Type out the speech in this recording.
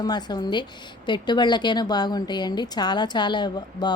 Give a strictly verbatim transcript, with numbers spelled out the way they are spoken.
మాసం ఉంది. పెట్టుబడులకైనా బాగుంటాయండి. చాలా చాలా బాగుంటాయి.